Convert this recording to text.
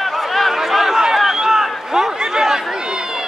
Who?